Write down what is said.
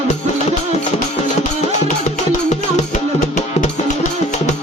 उचल ग, उचल ग, राखीचं लिंबू उचल ग, उचल ग.